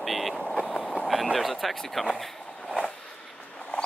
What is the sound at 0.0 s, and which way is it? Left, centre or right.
Vehicle, centre.